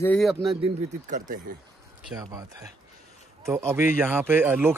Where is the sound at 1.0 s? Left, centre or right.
Right.